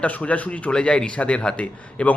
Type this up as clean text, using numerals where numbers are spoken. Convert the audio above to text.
সোজাসুজি চলে যায় রিশাদের হাতে এবং।